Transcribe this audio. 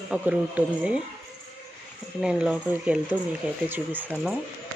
ఒక రూట్ ఉంది. నేను లోపలికి వెళ్తూ మీకైతే చూపిస్తాను.